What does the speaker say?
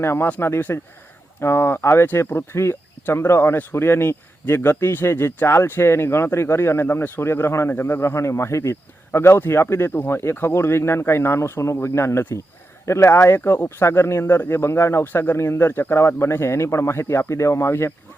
અને અમાસના દિવસે આવે છે. પૃથ્વી, ચંદ્ર અને સૂર્યની જે ગતિ છે, જે ચાલ છે, એની ગણતરી કરી અને તમને સૂર્યગ્રહણ અને ચંદ્રગ્રહણની માહિતી અગાઉથી આપી દેતું હોય એ ખગોળ વિજ્ઞાન કાંઈ નાનું સૂનું વિજ્ઞાન નથી. એટલે આ એક ઉપસાગરની અંદર, જે બંગાળના ઉપસાગરની અંદર ચક્રવાત બને છે, એની પણ માહિતી આપી દેવામાં આવી છે.